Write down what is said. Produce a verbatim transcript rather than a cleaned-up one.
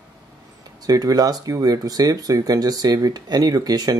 So it will ask you where to save, so you can just save it any location.